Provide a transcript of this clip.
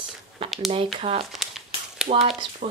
Makeup wipes.